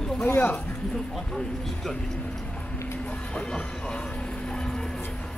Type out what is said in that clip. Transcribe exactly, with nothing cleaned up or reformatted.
서희야.